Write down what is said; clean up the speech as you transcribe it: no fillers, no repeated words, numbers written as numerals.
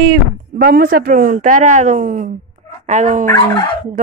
Vamos a preguntar a don.